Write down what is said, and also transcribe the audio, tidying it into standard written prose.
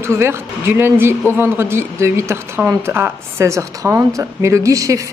Ouverte du lundi au vendredi de 8h30 à 16h30, mais le guichet